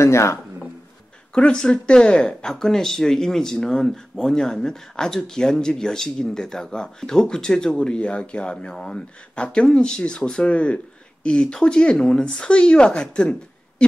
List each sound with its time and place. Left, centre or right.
0.0 s speech: left
1.3 s speech: centre